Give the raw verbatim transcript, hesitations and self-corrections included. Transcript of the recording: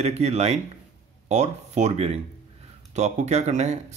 रखिए लाइन और four bearing. तो आपको क्या करना है?